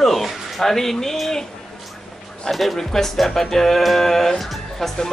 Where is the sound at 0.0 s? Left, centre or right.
Centre.